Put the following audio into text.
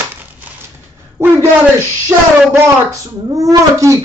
We've got a Shadow Box rookie